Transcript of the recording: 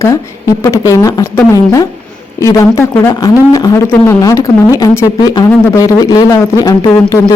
ఇప్పటికైనా అర్థమైందా ఇదంతా కూడా అనన్య ఆడుతున్న నాటకమని అని చెప్పి ఆనంద భైరవి లీలావతిని అంటూ ఉంటుంది.